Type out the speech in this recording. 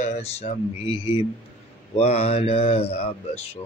Sam'ihim wa ala absarihim.